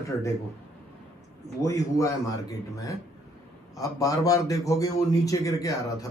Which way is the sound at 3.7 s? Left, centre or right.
Centre.